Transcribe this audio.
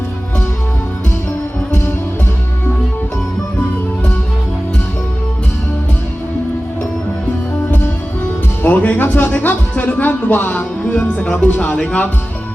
โอเคครับเชิญเลยครับเชิญทุกท่านวางเครื่องสักการะบูชาเลยครับ